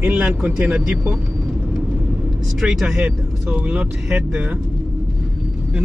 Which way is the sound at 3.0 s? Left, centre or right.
Right.